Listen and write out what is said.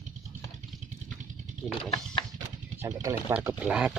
Ini guys, sampai kelempar ke belakang.